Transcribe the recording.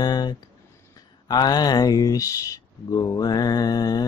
عايش جواك.